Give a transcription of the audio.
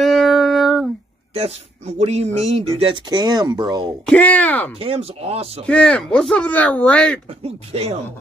That's, what do you mean, dude? That's Cam, bro. Cam! Cam's awesome. Cam, what's up with that rape? Cam.